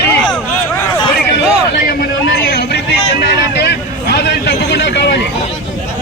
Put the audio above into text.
కోరికలు అలాగే మన అందరి అభివృద్ధి చెందాలంటే ఆదోని తప్పకుండా కావాలి.